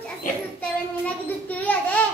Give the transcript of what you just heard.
ವಾಸಿಸುತ್ತೇವೆ, ನಿನಗಿದು ತಿಳಿಯದೆ?